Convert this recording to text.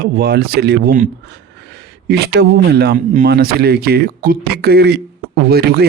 വാത്സല്യവും ഇഷ്ടവുമെല്ലാം മനസ്സിലേക്ക് കുത്തിക്കയറി വരികയാണ്.